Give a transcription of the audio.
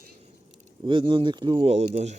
Видно, не клювало навіть.